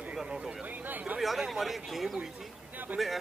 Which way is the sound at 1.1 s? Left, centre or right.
Right.